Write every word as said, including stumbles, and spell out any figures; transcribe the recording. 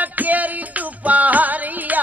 केरी दोपहरिया।